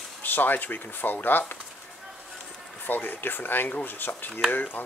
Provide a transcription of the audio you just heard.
Sides we can fold up. You can fold it at different angles, it's up to you. I'm